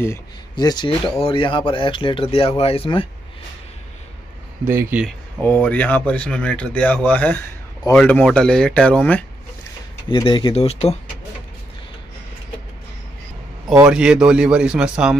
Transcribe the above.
ये सीट और यहाँ पर एक्सलेटर दिया हुआ है इसमें देखिए, और यहाँ पर इसमें मीटर दिया हुआ है। ओल्ड मॉडल है ये टायरों में, ये देखिए दोस्तों। और ये दो लीवर इसमें सामने।